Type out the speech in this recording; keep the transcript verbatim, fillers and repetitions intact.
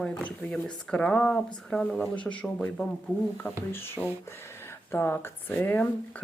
Дуже приємний скраб з гранулами жожоба і бамбука прийшов. Так, це.